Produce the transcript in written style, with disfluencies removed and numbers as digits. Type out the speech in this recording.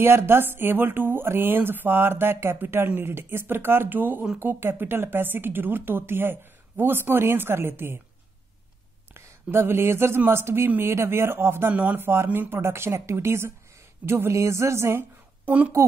They are thus able to arrange for the capital needed. इस प्रकार जो उनको कैपिटल पैसे की जरूरत होती है वो उसको अरेंज कर लेते हैं। The villagers must be made aware of the non farming production activities. जो विलेजर्स हैं उनको